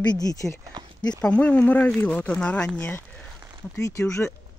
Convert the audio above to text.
Победитель. Здесь, по-моему, муравила. Вот она ранняя. Вот видите, уже.